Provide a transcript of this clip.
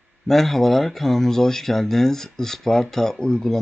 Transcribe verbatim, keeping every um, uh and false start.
Merhabalar, kanalımıza hoş geldiniz. Isparta uygulama.